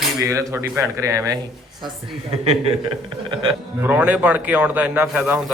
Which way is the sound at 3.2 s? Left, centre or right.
Centre.